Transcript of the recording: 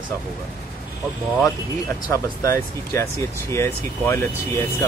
होगा और बहुत ही अच्छा बजता है। इसकी चैसी अच्छी है, इसकी कॉइल अच्छी है, इसका।